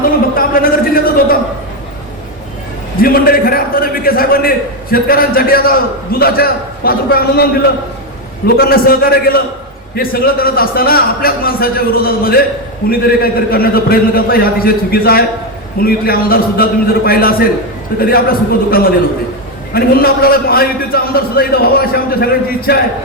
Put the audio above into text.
आंदोलन फक्त आपल्या नगर जिल्ह्यातच होतं. जी मंडळी खऱ्या अर्थाने विखे साहेबांनी शेतकऱ्यांसाठी आता दुधाच्या 5 रुपये अनुदान दिलं, लोकांना सहकार्य केलं, हे सगळं करत असताना आपल्याच माणसाच्या विरोधामध्ये कुणीतरी काहीतरी करण्याचा प्रयत्न करता, हे अतिशय चुकीचं आहे. म्हणून इथले आमदार सुद्धा तुम्ही जर पाहिलं असेल तर कधी आपल्या सुखदुःखामध्ये नव्हते आणि म्हणून आपल्याला महायुतीचा आमदार सुद्धा इथं व्हावा अशी आमच्या सगळ्यांची इच्छा आहे.